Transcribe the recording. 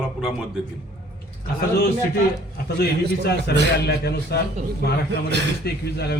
पुन्हा मत देतील. आता जो एबीपीचा सर्वे आलेला आहे, त्यानुसार महाराष्ट्रामध्ये 20 ते 21 जागा.